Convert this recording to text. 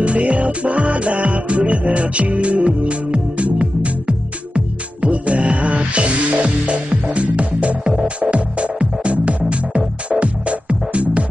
Live my life without you, without you.